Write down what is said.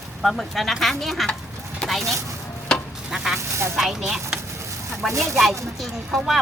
ปลาหมึกแล้วนะคะเนี่ยค่ะไซส์นี้ นะคะแต่ไซส์เนี้ย วันนี้ใหญ่จริงๆ เพราะว่า